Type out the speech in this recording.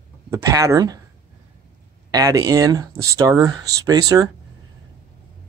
The pattern, add in the starter spacer.